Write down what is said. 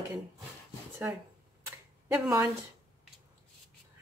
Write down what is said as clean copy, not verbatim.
So, never mind.